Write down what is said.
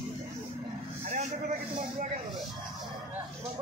আরে অন্তত কি তোমার।